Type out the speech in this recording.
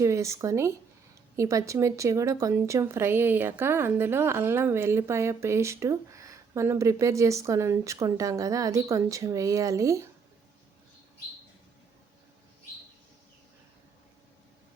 వేసుకొని ఈ పచ్చిమిర్చి కూడా కొంచెం ఫ్రై అయ్యాక అందులో అల్లం వెల్లిపాయ పేస్టు మనం ప్రిపేర్ చేసుకొని ఉంచుకుంటాం కదా, అది కొంచెం వేయాలి.